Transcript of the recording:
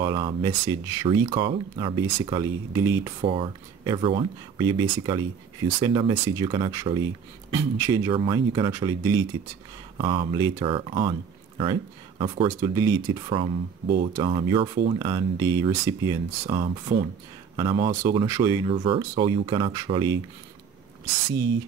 Message recall, or basically delete for everyone, where you basically, if you send a message, you can actually change your mind, you can actually delete it later on, right? And of course, to delete it from both your phone and the recipient's phone. And I'm also going to show you in reverse how you can actually see.